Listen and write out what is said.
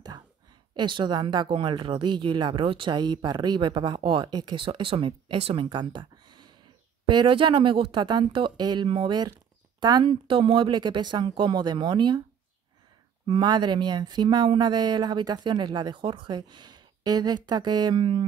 Eso de andar con el rodillo y la brocha ahí para arriba y para abajo. Oh, es que eso me encanta. Pero ya no me gusta tanto el mover tanto mueble que pesan como demonios. Madre mía, encima una de las habitaciones, la de Jorge, es de esta que...